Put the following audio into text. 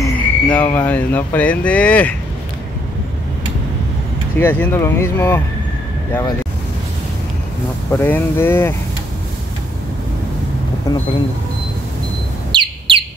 No mames, no prende. Sigue haciendo lo mismo. Ya vale. No prende. ¿Por qué no prende?